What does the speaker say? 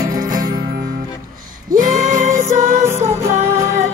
Jesus kommt.